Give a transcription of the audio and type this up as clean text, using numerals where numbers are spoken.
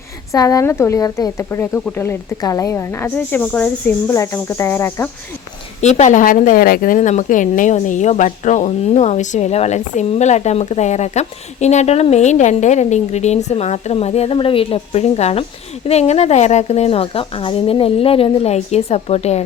സാധാരണ തൊലി കറുത്ത ഏത്തപ്പഴമൊക്കെ കുട്ടികളെടുത്ത് കളയുവാണ്. അത് വെച്ച് നമുക്ക് വളരെ സിമ്പിളായിട്ട് നമുക്ക് തയ്യാറാക്കാം. ഈ പലഹാരം തയ്യാറാക്കുന്നതിന് നമുക്ക് എണ്ണയോ നെയ്യോ ബട്ടറോ ഒന്നും ആവശ്യമില്ല. വളരെ സിമ്പിളായിട്ട് നമുക്ക് തയ്യാറാക്കാം. ഇതിനായിട്ടുള്ള മെയിൻ രണ്ടേ രണ്ട് ഇൻഗ്രീഡിയൻസ് മാത്രം മതി. അത് നമ്മുടെ വീട്ടിലെപ്പോഴും കാണും. ഇതെങ്ങനെ തയ്യാറാക്കുന്നതെന്ന് നോക്കാം. ആദ്യം തന്നെ എല്ലാവരും ഒന്ന് ലൈക്ക് ചെയ്ത് സപ്പോർട്ട് ചെയ്യണം.